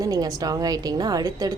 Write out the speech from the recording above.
நீங்கள் ஸ்ட்ராங் ஆகிட்டிங்கன்னா அடுத்தடுத்து.